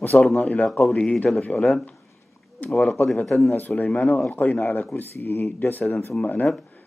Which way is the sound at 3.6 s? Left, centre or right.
Left.